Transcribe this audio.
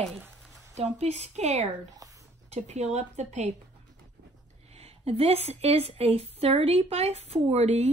Don't be scared to peel up the paper. This is a 30 by 40.